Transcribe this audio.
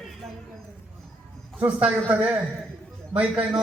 ಸುಸ್ತಾಗಿರ್ತದೆ, ಮೈ ಕೈ ನೋವು.